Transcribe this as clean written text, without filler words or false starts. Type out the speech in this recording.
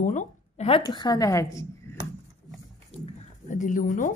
هاد الخانة هادي، غادي نلونو.